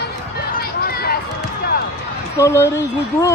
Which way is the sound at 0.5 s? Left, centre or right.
Left.